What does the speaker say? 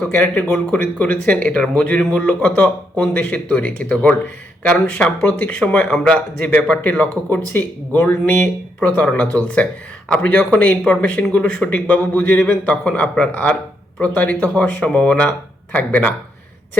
ক্যারেটের গোল্ড খরিদ করেছেন, এটার মজুরি মূল্য কত, কোন দেশের তৈরিকৃত গোল্ড। কারণ সাম্প্রতিক সময় আমরা যে ব্যাপারটি লক্ষ্য করছি, গোল্ড নিয়ে প্রতারণা চলছে। আপনি যখন এই ইনফরমেশনগুলো সঠিকভাবে বুঝে নেবেন, তখন আপনার আর প্রতারিত হওয়ার সম্ভাবনা থাকবে না।